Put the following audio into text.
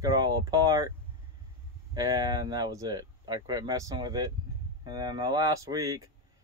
It all apart, and that was it. I quit messing with it. And then the last week,